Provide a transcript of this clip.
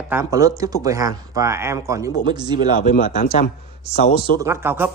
S8 Plus tiếp tục về hàng và em còn những bộ mic JBL VM800 6 số tự ngắt cao cấp.